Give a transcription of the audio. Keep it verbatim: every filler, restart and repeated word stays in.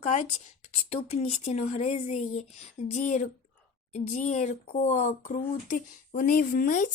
Підступні стіногризи й дір... діркокрути. Вони вмить.